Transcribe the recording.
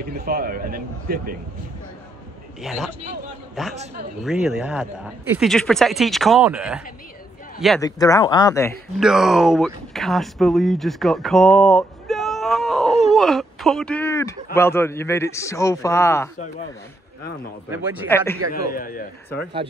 Taking the photo and then dipping. Yeah, that's really hard, that. If they just protect each corner, yeah, they're out, aren't they? No, Casper Lee just got caught. No, poor dude. Well done, you made it so far. So well, man. And I'm not a How did you get caught? Yeah. Sorry? How'd